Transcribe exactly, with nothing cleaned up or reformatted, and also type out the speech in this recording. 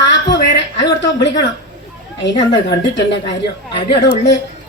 App വേറെ, അത് കൊടുത്തോ വിളിക്കണം. അതിനെന്താ കണ്ടിട്ടെന്നെ കാര്യം? അടിയടെ ഉള്ളു.